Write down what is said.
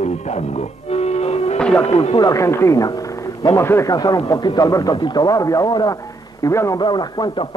El tango. Y la cultura argentina. Vamos a hacer descansar un poquito a Alberto Tito Barbi ahora y voy a nombrar unas cuantas.